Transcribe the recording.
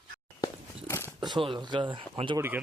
So மஞ்சள் கொடி.